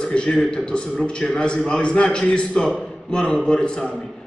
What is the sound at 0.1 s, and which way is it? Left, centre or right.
A man's voice, centre.